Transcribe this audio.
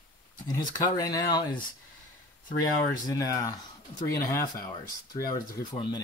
And his cut right now is 3 hours and 3.5 hours. 3 hours and 34 minutes.